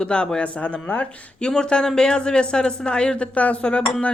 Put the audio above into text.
Gıda boyası hanımlar. Yumurtanın beyazı ve sarısını ayırdıktan sonra bunları